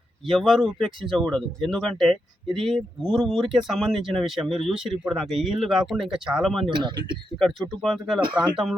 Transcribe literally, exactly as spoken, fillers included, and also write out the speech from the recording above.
ఎవరు ఉపేక్షించకూడదు. ఎందుకంటే ఇది ఊరు ఊరికే సంబంధించిన విషయం. మీరు చూసిర్రు ఇప్పుడు నాకు ఈ ఇల్లు కాకుండా ఇంకా చాలామంది ఉన్నారు ఇక్కడ చుట్టుపక్కల ప్రాంతంలో.